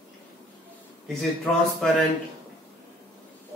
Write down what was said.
किसी ट्रांसपेरेंट।